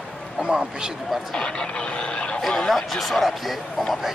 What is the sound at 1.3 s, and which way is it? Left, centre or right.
Speech, left.